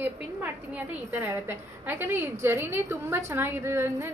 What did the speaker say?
Pin ಮಾಡ್ತೀನಿ ಅಂದರೆ ಈ ಥರ ಇರುತ್ತೆ. ಯಾಕಂದರೆ ಈ ಜರಿನೇ ತುಂಬ ಚೆನ್ನಾಗಿರೋದ್ರಿಂದ.